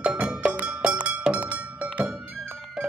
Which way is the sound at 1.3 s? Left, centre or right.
Right.